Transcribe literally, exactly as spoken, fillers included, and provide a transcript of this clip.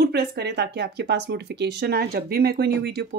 Press करें ताकि आपके पास नोटिफिकेशन आए जब भी मैं कोई new video post.